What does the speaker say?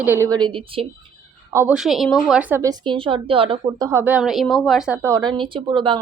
Delivery দিচ্ছি। অবশ্যই imo হোয়াটসঅ্যাপে স্ক্রিনশট দিয়ে অর্ডার করতে হবে। আমরা ইমো হোয়াটসঅ্যাপে অর্ডার নিচ্ছি, পুরো।